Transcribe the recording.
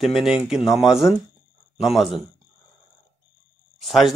Мененки намазын.